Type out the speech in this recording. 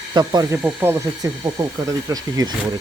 Та партія попала, що в цих упаковках навіть трошки гірше горить.